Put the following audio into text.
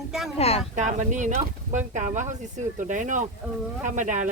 ค่ะ ตามอันนี้เนาะเบิ่งตามว่าเขาสิซื้อตัวใดเนาะ เออ ธรรมดา。